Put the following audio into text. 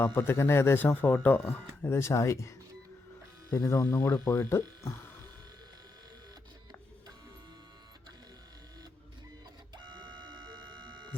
അപ്പോഴത്തേക്കന്നെ ഏകദേശം ഫോട്ടോ ഏകദേശം ആയി. പിന്നെ ഇതൊന്നും കൂടി പോയിട്ട്.